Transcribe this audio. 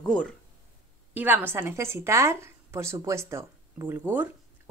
Y vamos a necesitar, por supuesto, bulgur,